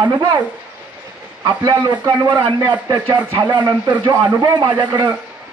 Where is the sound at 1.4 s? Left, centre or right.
Right.